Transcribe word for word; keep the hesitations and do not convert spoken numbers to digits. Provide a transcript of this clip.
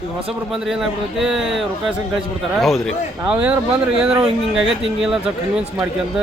ಈಗ ಹೊಸಬ್ರು ಬಂದ್ರೆ ಏನಾಗ್ಬಿಡ್ತೈತಿ, ರೊಕ್ಕ ಇಸ್ಕೊಂಡ್ ಕಳಿಸ್ಬಿಡ್ತಾರ. ಹೌದ್ರಿ. ನಾವು ಏನಾರ ಬಂದ್ರೆ ಏನಾರ ಹಿಂಗೆ ಹಿಂಗೆ ಆಗೈತಿ, ಹಿಂಗಿಲ್ಲ, ಸ್ವಲ್ಪ ಕನ್ವಿನ್ಸ್ ಮಾಡ್ಕೊಂಡು.